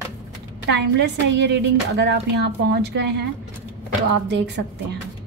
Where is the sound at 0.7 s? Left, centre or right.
Right.